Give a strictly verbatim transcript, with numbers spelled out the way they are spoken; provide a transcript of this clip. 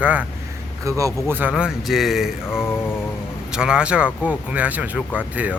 그거 보고서는 이제 어 전화하셔갖고 구매하시면 좋을 것 같아요.